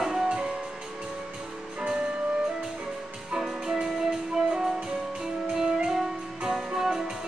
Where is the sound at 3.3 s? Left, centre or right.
Centre.